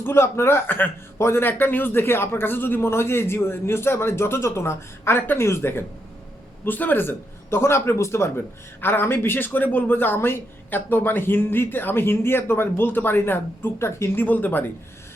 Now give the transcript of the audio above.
নিউজগুলো আপনারা প্রয়োজনে একটা নিউজ দেখে আপনার কাছে যদি মনে হয় যে এই নিউজটা মানে যথাযথ না, আর একটা নিউজ দেখেন, বুঝতে পেরেছেন? তখন আপনি বুঝতে পারবেন। আর আমি বিশেষ করে বলবো যে আমি এত মানে হিন্দিতে, আমি হিন্দি এত মানে বলতে পারি না, টুকটাক হিন্দি বলতে পারি।